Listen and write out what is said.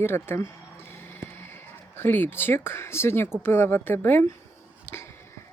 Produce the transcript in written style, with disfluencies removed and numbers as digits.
Вірите? Хлібчик. Сьогодні купила в АТБ.